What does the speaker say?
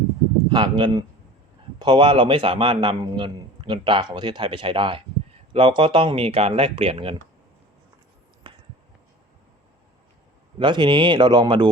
หากเงิน เพราะว่าเราไม่สามารถนำเงินตราของประเทศไทยไปใช้ได้ เราก็ต้องมีการแลกเปลี่ยนเงิน แล้วทีนี้เราลองมาดู